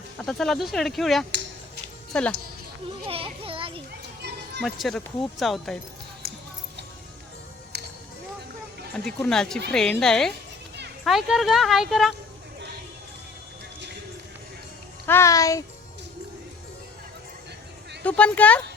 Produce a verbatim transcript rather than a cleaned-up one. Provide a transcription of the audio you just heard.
आता चला दुसरीकडे खेळूया, चला. मच्छर खूप चावतायत. आणि ती कुणालची फ्रेंड आहे. हाय कर ग, हाय करा, हाय. तू पण कर.